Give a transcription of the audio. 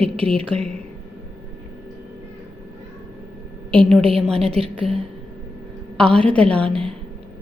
இருக்கிறீர்கள். என்னுடைய மனதிற்கு ஆறுதலான.